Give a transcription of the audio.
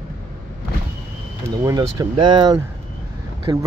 And the windows come down.